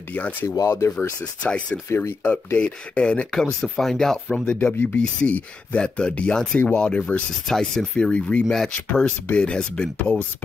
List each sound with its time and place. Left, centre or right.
0.1 s speech: left
0.6 s speech: left
0.9 s speech: centre
1.9 s speech: left
2.3 s speech: centre
7.4 s speech: centre
7.9 s speech: centre